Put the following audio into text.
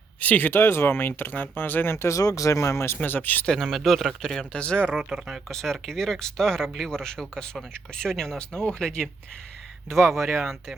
Всіх вітаю, з вами інтернет-магазин МТЗОК. Займаємось ми запчастинами до тракторів МТЗ, роторної косарки Вірекс та граблі Ворошилка Сонечко. Сьогодні в нас на огляді два варіанти.